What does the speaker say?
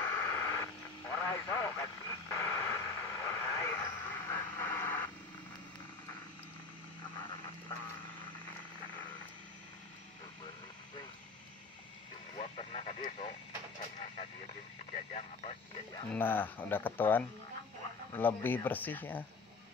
Nah, udah ketahuan lebih bersih ya.